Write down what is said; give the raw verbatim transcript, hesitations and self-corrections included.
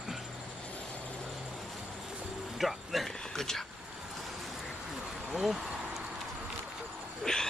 Drop. There you go. Good job. No.